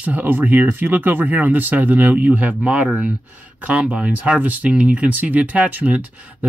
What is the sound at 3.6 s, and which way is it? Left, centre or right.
Speech, right.